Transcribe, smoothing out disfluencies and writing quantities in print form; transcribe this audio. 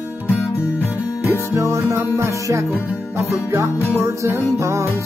It's knowing I'm not shackled by forgotten words and bonds.